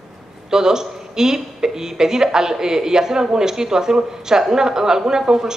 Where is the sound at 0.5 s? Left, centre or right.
Centre.